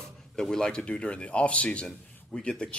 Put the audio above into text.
that we like to do during the off season. We get the